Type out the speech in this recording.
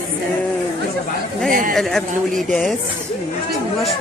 هنايا الالعاب الوليدات.